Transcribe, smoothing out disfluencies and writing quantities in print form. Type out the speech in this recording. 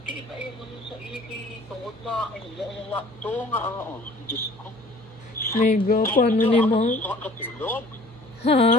Di ba, eh, ano sa iki, tungod na, ay, ano na to nga, oo, Diyos ko. Mega, paano ni ma'am? Katulog. Ha?